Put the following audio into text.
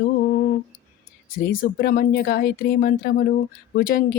శ్రీ సుబ్రహ్మణ్య గాయత్రి మంత్రములు. భుజంగి.